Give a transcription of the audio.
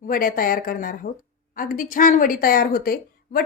वड्या तयार करणार आहोत. अगदी छान वडी तयार होते व.